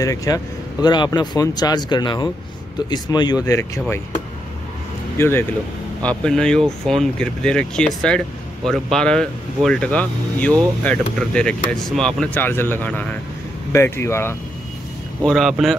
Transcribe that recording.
रखा। अगर आपने फ़ोन चार्ज करना हो तो इसमें यो दे रखा भाई, यो देख लो आपने यो फ़ोन ग्रिप दे रखी है इस साइड, और 12 वोल्ट का यो एडप्टर दे रखा है जिसमें आपने चार्जर लगाना है बैटरी वाला। और आपने।